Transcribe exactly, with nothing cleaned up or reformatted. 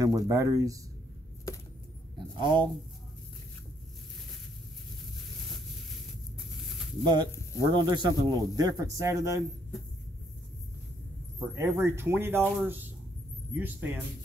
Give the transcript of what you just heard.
Come with batteries and all. But we're gonna do something a little different Saturday. For every twenty dollars you spend,